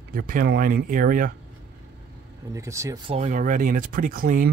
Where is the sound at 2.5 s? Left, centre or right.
Centre.